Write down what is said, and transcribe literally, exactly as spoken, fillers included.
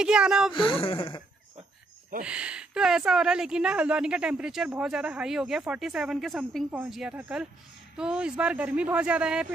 लेके आना अब तुम। तो ऐसा हो रहा है। लेकिन ना हल्द्वानी का टेम्परेचर बहुत ज़्यादा हाई हो गया, सैंतालीस के समथिंग पहुंच गया था कल। तो इस बार गर्मी बहुत ज़्यादा है।